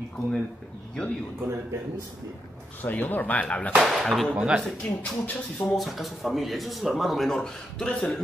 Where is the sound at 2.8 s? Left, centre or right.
Left.